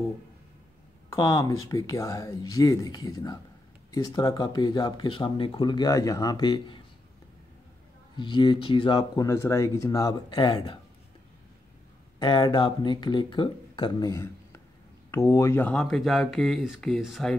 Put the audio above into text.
काम इस पे क्या है, ये देखिए जनाब, इस तरह का पेज आपके सामने खुल गया। यहाँ पे ये चीज़ आपको नज़र आएगी जनाब, ऐड आपने क्लिक करने हैं। तो यहाँ पे जाके इसके साइड।